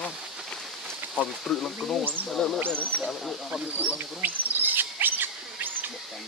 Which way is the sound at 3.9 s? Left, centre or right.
Right.